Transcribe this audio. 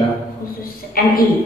Khusus NI.